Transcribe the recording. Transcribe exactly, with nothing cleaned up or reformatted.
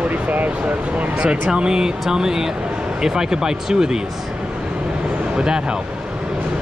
Forty-five, so that's one. So tell me, tell me if I could buy two of these, would that help?